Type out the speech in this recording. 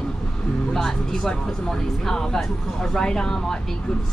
But he won't put them on his car. But a radar might be good.